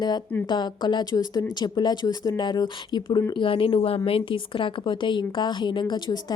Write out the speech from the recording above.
తొక్కలా చెప్పులా చూస్తున్నారు. ఇప్పుడు కానీ నువ్వు ఆ అమ్మాయిని తీసుకురాకపోతే ఇంకా హీనంగా చూస్తారు.